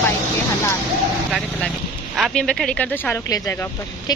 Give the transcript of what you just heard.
Bike के हालात। चला के चला के आप यहाँ पे खड़ी कर दो, शाहरुख ले जाएगा ऊपर, ठीक।